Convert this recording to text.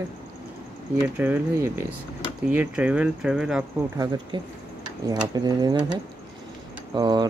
ये ट्रेवल है, ये बेस। तो ये ट्रेवल आपको उठा करके यहाँ पे दे देना है। और।